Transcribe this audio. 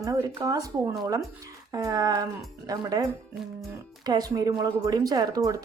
ഒരു 1/4 സ്പൂണോളം നമ്മുടെ കാശ്മീരി മുളക് പൊടിയും ചേർത്ത് കൊടുത്ത്.